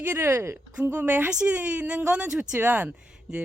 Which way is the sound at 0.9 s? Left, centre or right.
Right.